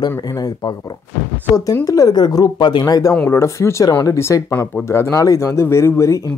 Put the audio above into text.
மெயினாக இது பார்க்க போகிறோம். ஸோ 10th இருக்கிற குரூப் பார்த்தீங்கன்னா இதான் உங்களோட ஃப்யூச்சரை வந்து டிசைட் பண்ண போகுது. அதனால இது வந்து வெரி வெரி.